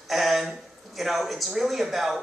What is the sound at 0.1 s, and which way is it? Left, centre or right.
Speech, centre.